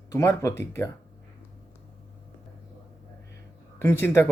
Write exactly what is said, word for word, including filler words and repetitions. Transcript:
তোমার প্রতিজ্ঞা। তুমি চিন্তা।